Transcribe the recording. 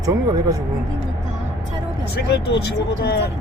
종류가 돼가지고. 500m 차로 변경 색깔도 저거보다.